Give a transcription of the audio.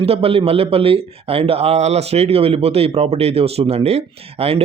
Chintapalli, Mallepally and అలా స్ట్రైట్గా వెళ్ళిపోతే ఈ ప్రాపర్టీ అయితే వస్తుందండి. అండ్.